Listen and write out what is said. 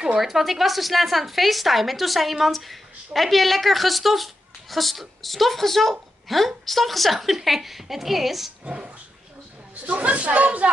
Woord, want ik was dus laatst aan het FaceTime en toen zei iemand: heb je lekker stofgezogen? Huh? Stofgezogen? Nee, het is... Stofgezogen.